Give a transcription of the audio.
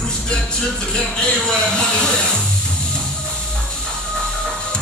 Stack chips and count A-Rab money.